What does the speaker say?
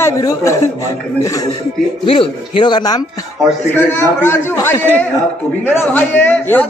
वीरू। इस्तेमाल करने से हो सकती है। वीरू, हीरो का नाम? और सिगरेट ना पीने से राजू भाई है, आपको भी मेरा भाई है। ये।